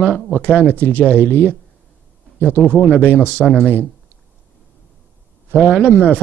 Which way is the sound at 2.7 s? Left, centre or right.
Right.